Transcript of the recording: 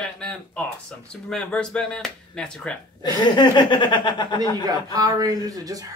Batman, awesome. Superman versus Batman, nasty crap. And then you got Power Rangers that just.